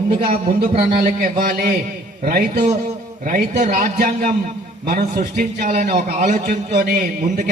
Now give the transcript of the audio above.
ముందు ప్రణాళిక ఇవ్వాలి, రైతు రాజ్యాంగం మనం సృష్టించాలనే ఒక ఆలోచనతోని ముందుకు.